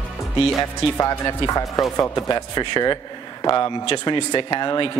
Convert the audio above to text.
The FT5 and FT5 Pro felt the best for sure. Just when you're stick handling, you can